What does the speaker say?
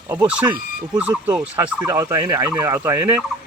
অবশ্যই উপযুক্ত শাস্তির আওতায় এনে, আইনের আওতায় এনে।